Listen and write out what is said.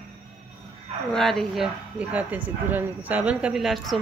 वो आ रही है, दिखाते हैं सिद्धू रानी को। सावन का भी लास्ट।